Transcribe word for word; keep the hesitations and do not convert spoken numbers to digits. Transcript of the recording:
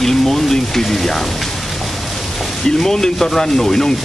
Il mondo in cui viviamo. Il mondo intorno a noi, non.